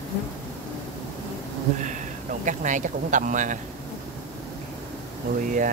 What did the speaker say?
Rồi cắt nay chắc cũng tầm 10.